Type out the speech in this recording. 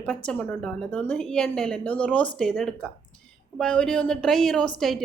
പച്ചമണം ഉണ്ടാവില്ല, അതൊന്ന് ഈ എണ്ണയിൽ തന്നെ ഒന്ന് റോസ്റ്റ് ചെയ്തെടുക്കാം. അപ്പോൾ ഒന്ന് ഡ്രൈ റോസ്റ്റായിട്ട്.